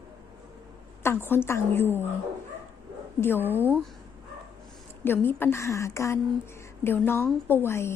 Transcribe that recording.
ต่างคนต่างอยู่ เดี๋ยวมีปัญหากัน เดี๋ยวน้องป่วย